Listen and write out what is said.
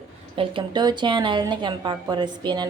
Welcome to channel. இன்றைக்கி நம்ம பார்க்க போகிற ரெசிபி என்னென்னு.